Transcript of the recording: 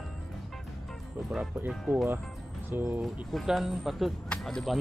Beberapa ekor lah. So ikutkan patut ada banyak.